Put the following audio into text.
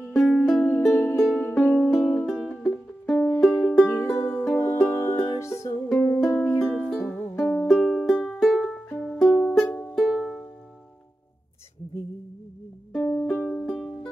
You are so beautiful to me.